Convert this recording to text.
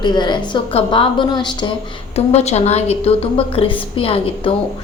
ಇದ್ದಾರೆ. ಸೊ ಕಬಾಬೂ ಅಷ್ಟೇ ತುಂಬ ಚೆನ್ನಾಗಿತ್ತು, ತುಂಬ ಕ್ರಿಸ್ಪಿ ಆಗಿತ್ತು.